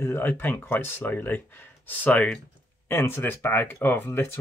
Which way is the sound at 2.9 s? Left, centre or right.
Left.